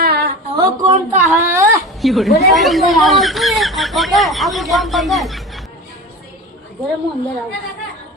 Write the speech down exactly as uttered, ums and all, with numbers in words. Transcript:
હવે કોણ તા હે? બોલે અંદર આવ. પકડ, આ કોણ પકડ. બોલે, હું અંદર આવું.